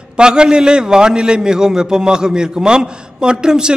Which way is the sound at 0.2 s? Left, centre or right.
Right.